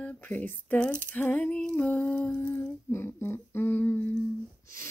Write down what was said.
Priestess Honeymoon.